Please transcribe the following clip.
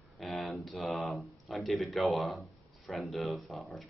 And I'm David Goa, friend of Archbishop.